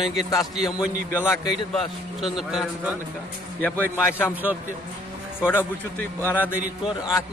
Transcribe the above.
گٔے تسلی، یِمو نی بِلا کٔڑِتھ، بس، ژھٕن نہٕ کانٛہہ، ژھٕن نہٕ کانٛہہ۔ یَپٲرۍ ماسام صٲب تہِ، تھوڑا وٕچھِو تُہۍ برادٔری طور اَتھ۔